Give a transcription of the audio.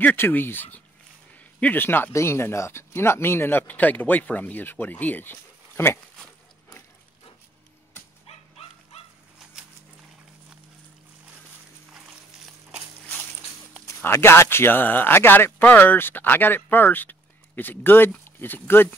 You're too easy. You're just not mean enough. You're not mean enough to take it away from me is what it is. Come here. I got you. I got it first. I got it first. Is it good? Is it good?